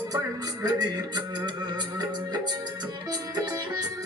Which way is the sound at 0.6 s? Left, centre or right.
Right.